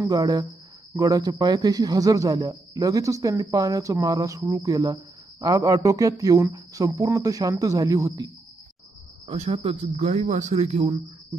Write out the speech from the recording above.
गाड्या गडाच्या पायथ्याशी हजर झाल्या. लगेचच त्यांनी पाण्याचा मारा सुरू केला. आग आटोक्यात येऊन संपूर्णतः शांत झाली होती. अशातच गाई वासरे घेऊन.